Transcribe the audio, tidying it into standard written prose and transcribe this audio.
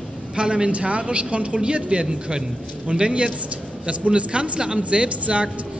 Parlamentarisch kontrolliert werden können. Und wenn jetzt das Bundeskanzleramt selbst sagt,